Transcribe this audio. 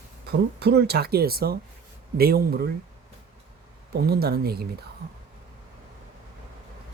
불을 작게 해서 내용물을 볶는다는 얘기입니다.